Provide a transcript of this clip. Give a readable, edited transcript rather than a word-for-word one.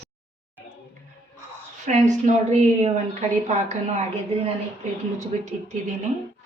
Friends ನೋಡಿರಿ, ಒಂದು ಕಡೆ ಪಾಕನೂ ಆಗ್ಯದ್ರಿ. ನಾನು ಈಗ ಪ್ಲೇಟ್ ಮುಚ್ಚಿಬಿಟ್ಟು ಇಟ್ಟಿದ್ದೀನಿ.